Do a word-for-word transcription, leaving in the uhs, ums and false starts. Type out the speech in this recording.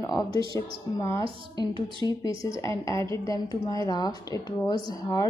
Of the ship's masts into three pieces and added them to my raft. It was hard.